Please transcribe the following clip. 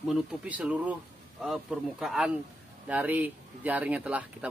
menutupi seluruh permukaan dari jaring yang telah kita.